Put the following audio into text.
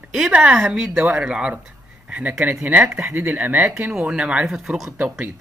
إيه بقى أهمية دوائر العرض؟ إحنا كانت هناك تحديد الأماكن وقلنا معرفة فروق التوقيت.